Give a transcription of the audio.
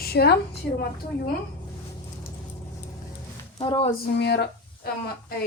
Ще фірма Tuyu. Розмір MA.